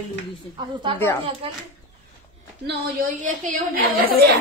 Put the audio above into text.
Asustarte. No, yo, es que yo me.